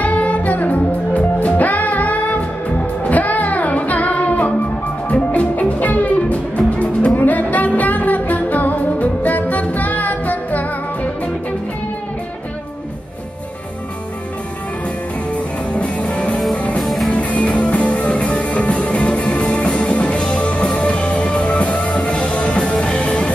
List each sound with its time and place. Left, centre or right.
0.0 s music: left
15.7 s music: left
16.8 s music: centre
17.1 s music: left